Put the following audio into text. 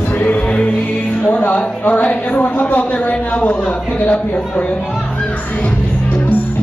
Or not. All right, everyone help out there right now. We'll pick it up here for you.